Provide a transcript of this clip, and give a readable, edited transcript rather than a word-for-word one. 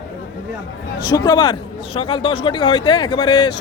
শুক্রবার সকাল 10 ঘটিকা হইতে একেবারে।